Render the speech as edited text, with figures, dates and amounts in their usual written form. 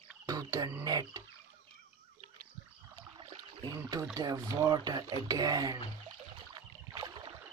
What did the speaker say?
To the net. Into the water again.